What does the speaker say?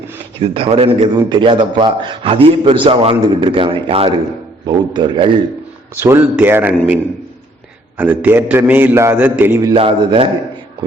இது தவிர எனக்கு எதுவும் தெரியாதப்பா, அதையே பெருசாக வாழ்ந்துக்கிட்டு இருக்காங்க. யாரு? பௌத்தர்கள். சொல் தேரன்மின், அந்த தேற்றமே இல்லாத தெளிவில்லாததை.